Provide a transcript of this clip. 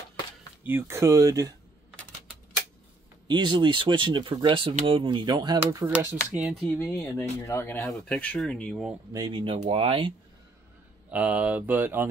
You could easily switch into progressive mode when you don't have a progressive scan TV, and then you're not going to have a picture and you won't maybe know why. But on